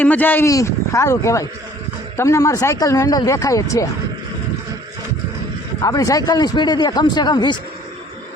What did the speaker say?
મજા આવી, સારું કહેવાય. તમને મારી સાયકલનું હેન્ડલ દેખાય જ છે. આપણી સાયકલની સ્પીડ હતી કમસે કમ 20.